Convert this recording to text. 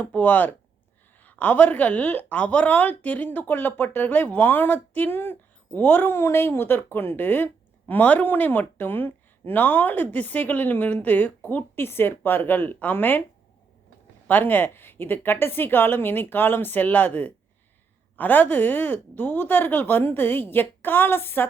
அனுப்புவார். அவர்கள் அவரால் தெரிந்து கொள்ளப்பட்டவர்களை வானத்தின் ஒரு முனை முதற்கொண்டு மறுமுனை மட்டும் நாலு திசைகளிலுமிருந்து கூட்டி சேர்ப்பார்கள். ஆமென். பாருங்க, இது கடைசி காலம், இனி காலம் செல்லாது. அதாவது தூதர்கள் வந்து எக்கால.